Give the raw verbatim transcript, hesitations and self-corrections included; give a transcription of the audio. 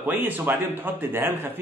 كويس، وبعدين تحط دهان خفيف.